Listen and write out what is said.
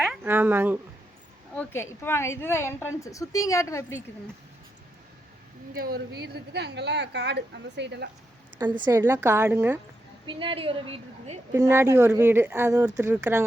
ஆமாங்க. ஓகே, இப்போ வாங்க, இதுதான் என்ட்ரன்ஸ். சுற்றியும் காட்டும் எப்படி இருக்குதுன்னு. இங்கே ஒரு வீடு இருக்குது, அங்கெல்லாம் காடு, அந்த சைடெல்லாம். அந்த சைடெலாம் காடுங்க. பின்னாடி ஒரு வீடு இருக்குது. பின்னாடி ஒரு வீடு, அது ஒருத்தர் இருக்கிறாங்க.